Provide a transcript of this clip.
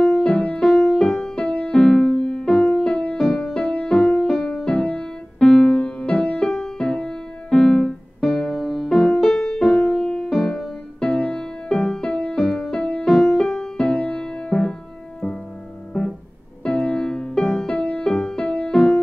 (no speech)